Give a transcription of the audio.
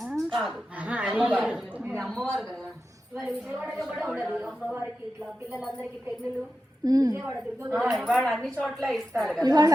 కాదు, అమ్మవారు. ఇది అమ్మవారు కదా. ఇవాళ విజయవాడలో కూడా ఉన్నది అమ్మవారికి ఇట్లా పిల్లలందరికీ పెన్నులు. విజయవాడ దుర్గ. ఇవాళ అన్ని చోట్ల ఇస్తారు కదా. ఇవాళ.